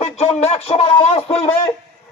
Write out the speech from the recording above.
জন্য 100 বার আওয়াজ তুলবে।